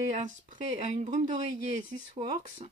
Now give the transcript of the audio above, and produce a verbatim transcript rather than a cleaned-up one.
Un spray, une brume d'oreiller This Works.